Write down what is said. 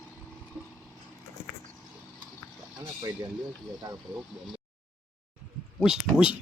อันนั้นไปเดือนเดียว จะไป 6 เดือน อุ้ย อุ้ย